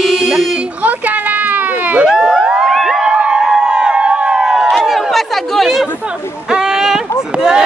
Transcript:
Gros câlin. Allez, on passe à gauche. 1, 2.